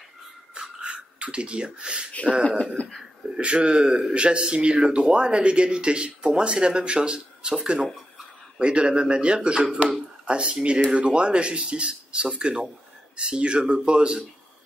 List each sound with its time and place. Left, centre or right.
0.6 s a sound: right
2.8 s speech: left
3.3 s speech: right